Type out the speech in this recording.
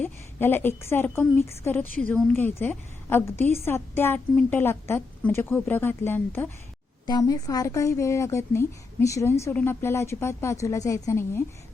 याला एकसारखं मिक्स करत शिजवून घ्यायचं आहे. अगदी 7 ते 8 मिनटं लागतात म्हणजे खोबरं घातल्यानंतर, त्यामुळे फार काही वेळ लागत नाही. मिश्रण सोडून आपल्याला अजिबात बाजूला जायचं नाही आहे.